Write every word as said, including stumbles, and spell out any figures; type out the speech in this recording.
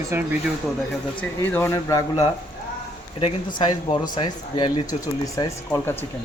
পিছনের ভিডিওতেও দেখা যাচ্ছে এই ধরনের ব্রাগুলা। এটা কিন্তু সাইজ বড় সাইজ, বিয়াল্লিশ চৌচল্লিশ সাইজ, কলকা চিকেন।